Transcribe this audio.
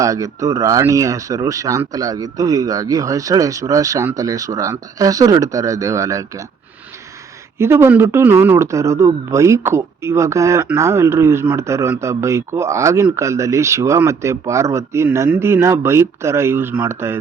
ಆಗಿತ್ತು. ರಾಣಿಯ ಹೆಸರು ಶಾಂತಲ ಆಗಿತ್ತು. ಹೀಗಾಗಿ ಹೊಯ್ಸಳೇಶ್ವರ, ಶಾಂತಲೇಶ್ವರ ಅಂತ ಹೆಸರು ಇಡ್ತಾರೆ ದೇವಾಲಯಕ್ಕೆ. ಇದು ಬಂದ್ಬಿಟ್ಟು ನಾವು ನೋಡ್ತಾ ಇರೋದು ಬೈಕು. ಇವಾಗ ನಾವೆಲ್ಲರೂ ಯೂಸ್ ಮಾಡ್ತಾ ಇರುವಂತ ಬೈಕು. ಆಗಿನ ಕಾಲದಲ್ಲಿ ಶಿವ ಮತ್ತೆ ಪಾರ್ವತಿ ನಂದಿನ ಬೈಕ್ ತರ ಯೂಸ್ ಮಾಡ್ತಾ.